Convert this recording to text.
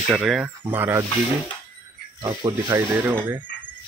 कर रहे हैं महाराज जी भी आपको दिखाई दे रहे होंगे।